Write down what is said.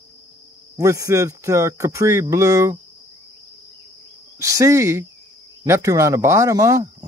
With the Capri Blue Sea, Neptune on the bottom, huh?